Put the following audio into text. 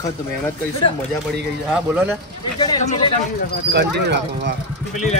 સખત મહેનત કરીશું, મજા પડી ગઈ છે. હા, બોલો ને, કન્ટિન્યુ રાખો. હા.